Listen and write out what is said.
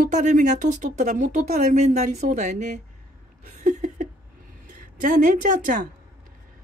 垂れ目が年取ったらもっと垂れ目になりそうだよね。じゃあね、ちゃーちゃん。